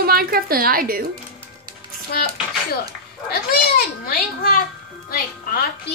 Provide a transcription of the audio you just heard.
Minecraft than I do. Well, sure. I play like Minecraft like off.